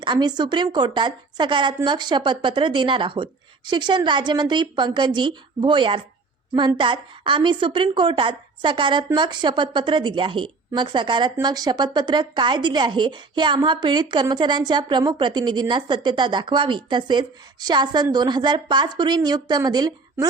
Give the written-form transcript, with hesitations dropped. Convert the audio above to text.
आम्ही सुप्रीम कोर्टात सकारात्मक शपथपत्र देणार आहोत. शिक्षण राज्यमंत्री पंकजी भोयार म्हणतात, आम्ही सुप्रीम कोर्टात सकारात्मक शपथपत्र दिले आहे. मग सकारात्मक शपथपत्र काय दिले आहे हे आम्हा पीडित कर्मचाऱ्यांच्या प्रमुख प्रतिनिधींना सत्यता दाखवावी. तसेच शासन 2005 पूर्वी नियुक्तमधील मृत.